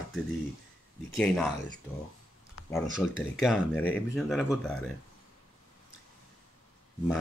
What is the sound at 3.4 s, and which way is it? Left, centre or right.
Speech, centre.